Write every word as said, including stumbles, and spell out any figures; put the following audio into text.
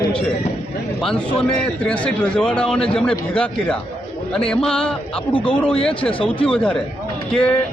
છે. પાંચસો ને ત્રેસઠ રજવાડાઓને જેમણે ભેગા કર્યા અને એમાં આપણું ગૌરવ એ છે સૌથી વધારે કે.